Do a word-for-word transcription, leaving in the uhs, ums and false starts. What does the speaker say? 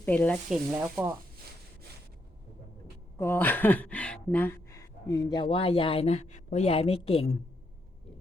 เป็นและเก่งแล้วก็ ก็ นะ อย่าว่ายายนะ เพราะยายไม่เก่ง